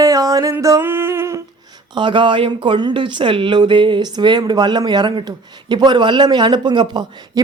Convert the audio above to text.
ஆனந்தம் ஆகாயம் கொண்டு செல்லுதே. சுவே, இப்படி வல்லமை இறங்கட்டும். இப்போ ஒரு வல்லமை அனுப்புங்கப்பா.